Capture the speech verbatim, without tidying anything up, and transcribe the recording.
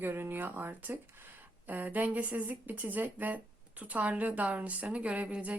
Görünüyor artık. E, dengesizlik bitecek ve tutarlı davranışlarını görebilecek.